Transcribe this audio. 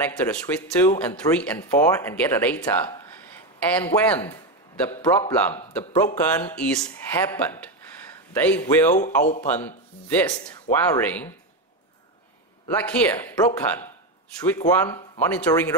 To the switch 2 and 3 and 4 and get the data. And when the problem, the broken is happened, they will open this wiring like here, broken, switch 1, monitoring.